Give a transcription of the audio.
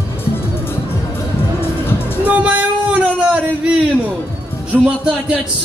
Numai una n-are vinul. Jumătatea.